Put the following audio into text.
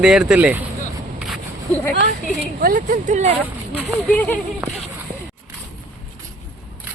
ಏರ್ತಿಲ್ಲ. ಒಳ್ಳೆ ತುಂತುಲ್ಲ.